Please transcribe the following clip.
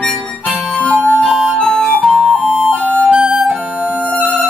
(no speech)